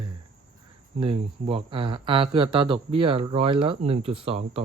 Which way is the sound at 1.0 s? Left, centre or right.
Right.